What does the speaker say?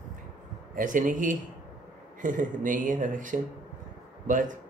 ऐसे नहीं कि नहीं है अफेक्शन, बट।